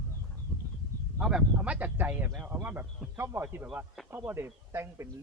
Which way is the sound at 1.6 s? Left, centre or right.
Right.